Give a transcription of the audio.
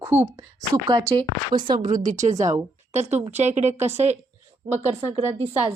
खूप सुखाचे व समृद्धीचे जावो. तर तुमच्या इकडे कसे मकर संक्रांती साजरी?